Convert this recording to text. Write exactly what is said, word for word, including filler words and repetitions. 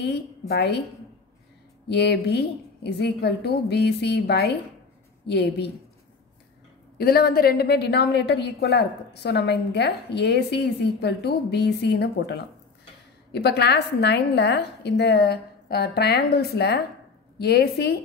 By A B is equal to B C by A B. இதில் வந்து ரெண்டுமே denominator ஈக்குவலாக இருக்குது. ஸோ நம்ம இங்கே AC is equal to பிசின்னு போட்டலாம். இப்போ கிளாஸ் நைனில் இந்த ட்ரையாங்கிள்ஸில் ஏசி.